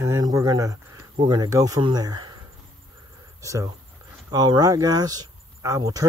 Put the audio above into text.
And then we're gonna go from there. So, all right, guys, I will turn.